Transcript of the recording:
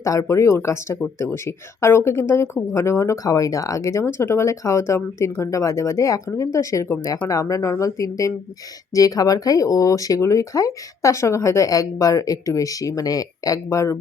তারপরেই ওর কাজটা করতে বসি। আর ওকে কিন্তু আমি খুব ঘন ঘন খাওয়াই না। আগে যেমন ছোটোবেলায় খাওয়াতাম 3 ঘন্টা বাদে বাদে, এখন কিন্তু আর সেরকম না। এখন আমরা নর্মাল 3 টাইম যে খাবার খাই ও সেগুলোই খায়। তার সঙ্গে হয়তো একবার একটু বেশি, মানে একবার।